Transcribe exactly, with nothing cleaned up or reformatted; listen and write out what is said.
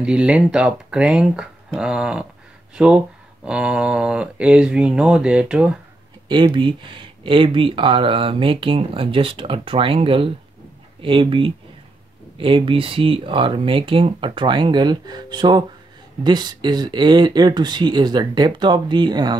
The length of crank. Uh, so uh, as we know that uh, A B, A B are uh, making uh, just a triangle, A B, A B C are making a triangle. So this is A, A to C is the depth of the um,